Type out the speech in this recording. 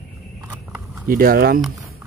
Di dalam.